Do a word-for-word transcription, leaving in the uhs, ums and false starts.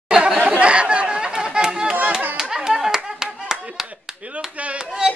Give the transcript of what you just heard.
He looked at it.